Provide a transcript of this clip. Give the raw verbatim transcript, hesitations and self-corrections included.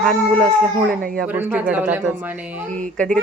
लहान मुलं असल्यामुळे ना या गोष्टी वरण भात लावलाय घडतातच मम्माने. की कधी.